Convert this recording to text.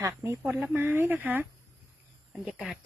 ผักมีผลไม้นะคะ บรรยากาศ